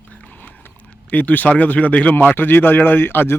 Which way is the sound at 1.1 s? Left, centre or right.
Left.